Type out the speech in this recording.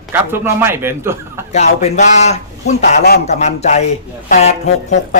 กับซุปหน่อไม้เป็นตัว ก็เอาเป็นว่าคุณตาล้อมกับมันใจ 8668